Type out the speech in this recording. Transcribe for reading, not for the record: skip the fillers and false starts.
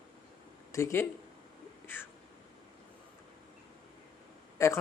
থেকে। এখন।